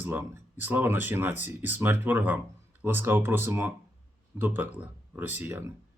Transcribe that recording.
Незламних. І слава нашій нації, і смерть ворогам. Ласкаво просимо до пекла, росіяни.